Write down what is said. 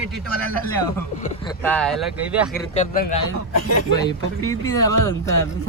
टिटवाल्याला. काय काही बी आखरीत करता काय बाई, पप्पी बी झाला नंतर.